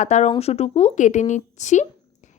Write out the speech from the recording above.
হাতার অংশটুকু কেটে নিচ্ছি।